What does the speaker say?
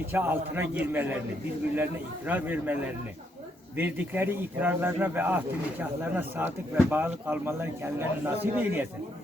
Nikah altına girmelerini, birbirlerine ikrar vermelerini, verdikleri ikrarlarına ve ahd-i nikahlarına sadık ve bağlı kalmalarını kendilerine nasip eyleyesin.